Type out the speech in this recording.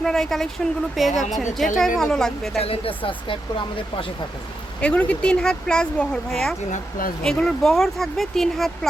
আপনারা এই কালেকশনগুলো পেয়ে যাচ্ছেন, যেটাই ভালো লাগবে দেখেন। চ্যানেলটা সাবস্ক্রাইব করে আমাদের পাশে থাকুন। এগুলো কি 3 হাত প্লাস বহর ভাইয়া? 3 হাত প্লাস। এগুলোর বহর থাকবে 3 হাত।